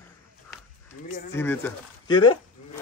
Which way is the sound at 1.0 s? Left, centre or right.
Left.